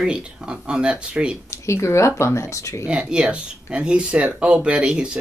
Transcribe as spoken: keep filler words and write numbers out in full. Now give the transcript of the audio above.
Street, on, on that street. He grew up on that street. Yeah, yes. And he said, "Oh, Betty," he said,